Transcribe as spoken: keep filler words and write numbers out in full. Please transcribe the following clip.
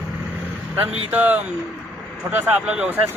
तर मी इथं अं, छोटासा आपला व्यवसाय.